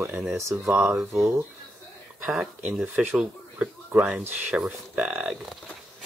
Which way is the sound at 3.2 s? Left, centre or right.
Right.